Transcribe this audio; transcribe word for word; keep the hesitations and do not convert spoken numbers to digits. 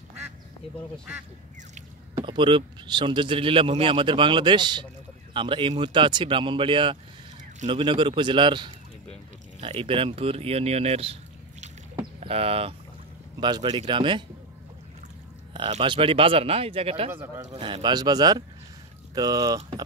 অপরূপ সৌন্দর্যের লীলাভূমি আমাদের বাংলাদেশ। আমরা এই মুহূর্তে আছি ব্রাহ্মণবাড়িয়া নবীনগর উপজেলার ইব্রাহিমপুর ইউনিয়নের বাঁশবাড়ি গ্রামে। বাঁশবাড়ি বাজার না এই জায়গাটা? হ্যাঁ, বাঁশবাজার। তো।